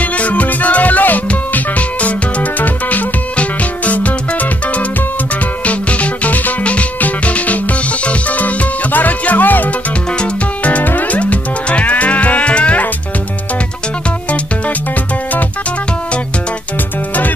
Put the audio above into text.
Jabaro Chiago.